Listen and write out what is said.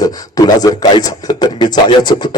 तुला जर काय झालं तर मी जायचं कुठं?